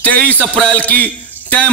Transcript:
23 अप्रैल की टाइम।